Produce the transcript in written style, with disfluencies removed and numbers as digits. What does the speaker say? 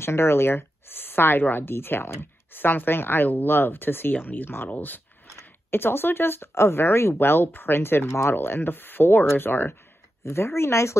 Earlier, side rod detailing, something I love to see on these models. It's also just a very well printed model, and the fours are very nicely